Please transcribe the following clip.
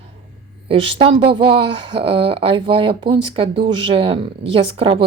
Штамбова айва японська дуже яскраво.